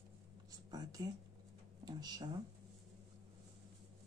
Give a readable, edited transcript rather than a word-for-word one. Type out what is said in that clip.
Spate, așa.